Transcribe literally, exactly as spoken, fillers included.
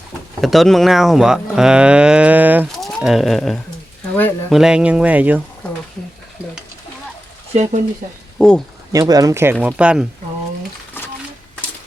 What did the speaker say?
ກະຕົ້ນໝາກນາວບໍ່? ເອີ ເອີ ເອີ ເອີ ເອົາไว้แล้ว ມື້ແລງຍັງແວ່ຢູ່. โอเคเดี๋ยวเสียเพิ่นอยู่ไส อู้ยังไปเอาน้ำแข็งมาปั้น. อ๋อ.